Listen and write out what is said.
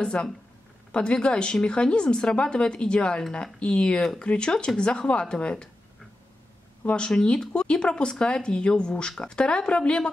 Подвигающий механизм срабатывает идеально, и крючочек захватывает вашу нитку и пропускает ее в ушко. Вторая проблема,